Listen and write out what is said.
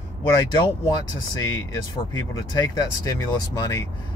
What I don't want to see is for people to take that stimulus money,